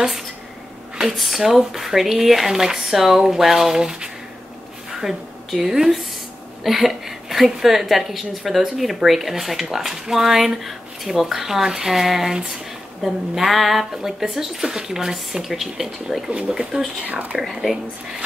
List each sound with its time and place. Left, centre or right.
1.1 s a woman's voice: centre
16.3 s speech: right
17.0 s speech: right
17.4 s speech: centre